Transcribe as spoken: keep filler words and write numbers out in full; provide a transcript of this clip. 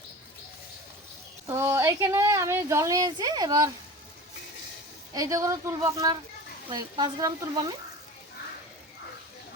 তো এইখানে আমি জল নিয়েছি। এবার এই যেগুলো তুলবো আপনার ওই পাঁচ গ্রাম তুলবো আমি।